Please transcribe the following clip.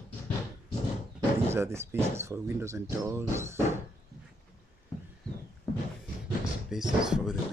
These are the spaces for windows and doors. Spaces for the